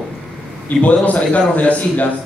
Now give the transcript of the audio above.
Y podemos alejarnos de las islas.